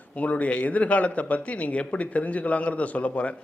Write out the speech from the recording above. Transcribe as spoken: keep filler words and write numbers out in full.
உங்களுடைய எதிர்காலத்தை பற்றி நீங்கள் எப்படி தெரிஞ்சுக்கலாங்கிறத சொல்ல போகிறேன்.